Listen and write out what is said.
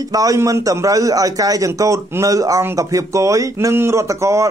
ដោយមិនតម្រូវឲ្យកែចង្កូតនៅអង្គភាពគយនិងរដ្ឋាករ។